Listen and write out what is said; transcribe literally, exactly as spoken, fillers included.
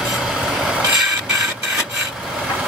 (no speech)